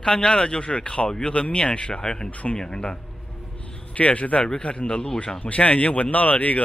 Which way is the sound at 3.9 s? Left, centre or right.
Left.